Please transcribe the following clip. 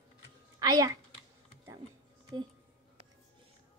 Ah, ya. Sí.